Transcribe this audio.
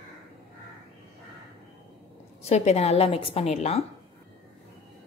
So இப்போ இதை நல்லா மிக்ஸ் பண்ணிடலாம்.